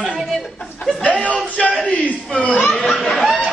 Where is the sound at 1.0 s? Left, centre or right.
Left.